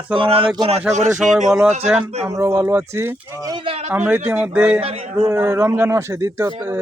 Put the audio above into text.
আসসালামু আলাইকুম, আশা করি সবাই ভালো আছেন, আমরাও ভালো আছি। আমরা ইতিমধ্যে রমজান মাসে দ্বিতীয়